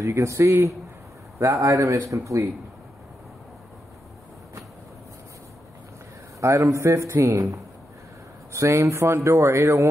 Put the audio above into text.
You can see that item is complete. Item 15, same front door, 801.